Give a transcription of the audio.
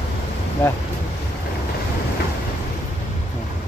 Đây.